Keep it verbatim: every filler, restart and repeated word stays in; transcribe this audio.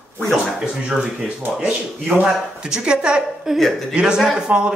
We don't have It's New Jersey case law. Yes, you, you don't have, did you get that? He Yeah, did you get doesn't have to follow the